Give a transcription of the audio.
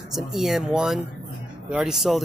It's an EM1. We already sold